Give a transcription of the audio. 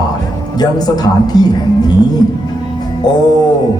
ยังสถานที่แห่งนี้ โอ้